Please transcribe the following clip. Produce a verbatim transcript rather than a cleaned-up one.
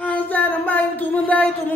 Sara Mbaye tuma nday tuma.